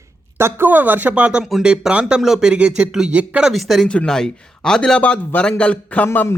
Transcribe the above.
తక్కువ వర్షపాతం ఉండే ప్రాంతంలో పెరిగే చెట్లు ఎక్కడ విస్తరించున్నాయి? ఆదిలాబాద్, వరంగల్, ఖమ్మం,